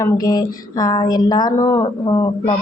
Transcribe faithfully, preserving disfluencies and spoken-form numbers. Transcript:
ನಮಗೆ ಎಲ್ಲನೂ.